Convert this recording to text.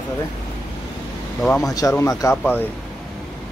Le vamos a echar una capa de